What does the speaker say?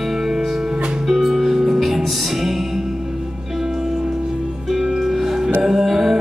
You can see the